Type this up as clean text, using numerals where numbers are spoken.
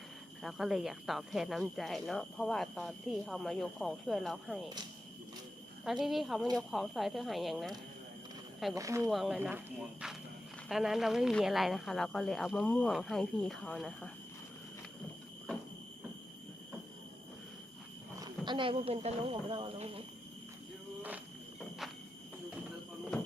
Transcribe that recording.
เราก็เลยอยากตอบแทนน้ำใจเนาะเพราะว่าตอนที่เขามายกของช่วยเราให้ ตอนที่พี่เขามายกของซอยเธอใหายอย่างนะ ให้บักม่วงเลยนะ ตอนนั้นเราไม่มีอะไรนะคะ เราก็เลยเอามะม่วงให้พี่เขานะคะ อันใดบ่เป็นตะลงกับเราลง